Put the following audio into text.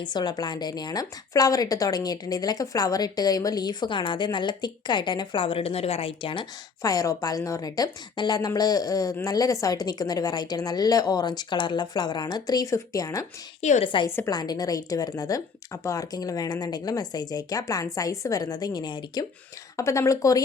സൈസുള്ള പ്ലാന്റ് തന്നെയാണ്. ഫ്ലവർ ഇട്ട് തുടങ്ങിയിട്ടുണ്ട്. ഇതിലൊക്കെ ഫ്ലവർ ഇട്ട് കഴിയുമ്പോൾ ലീഫ് കാണാതെ നല്ല തിക്കായിട്ട് തന്നെ ഫ്ലവർ ഇടുന്ന ഒരു വെറൈറ്റിയാണ് ഫയർ ഓപ്പാൽ എന്ന് പറഞ്ഞിട്ട്. നല്ല നമ്മൾ നല്ല രസമായിട്ട് നിൽക്കുന്ന ഒരു വെറൈറ്റിയാണ്. നല്ല ഓറഞ്ച് കളറിലെ ഫ്ലവറാണ്. 350 ആണ് ഈ ഒരു സൈസ് പ്ലാന്റിന് റേറ്റ് വരുന്നത്. അപ്പോൾ ആർക്കെങ്കിലും വേണമെന്നുണ്ടെങ്കിൽ മെസ്സേജ് അയയ്ക്കുക. പ്ലാന്റ് സൈസ് വരുന്നത് ഇങ്ങനെയായിരിക്കും. അപ്പോൾ നമ്മൾ കൊറിയർ